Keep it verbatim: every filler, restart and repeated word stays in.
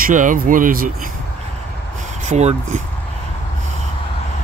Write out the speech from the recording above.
Chev, what is it? Ford.